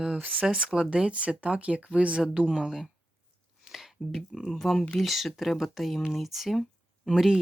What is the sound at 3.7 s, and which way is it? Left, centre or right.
Speech, centre.